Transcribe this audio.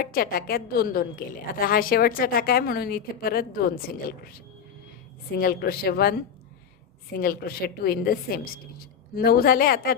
शेवटच्या टाक्यात दोन दोन केले. आता हा शेवटचा टाका आहे म्हणून इथे परत दोन single crochet, single crochet one, single crochet two in the same stitch. 9 झाले. आता.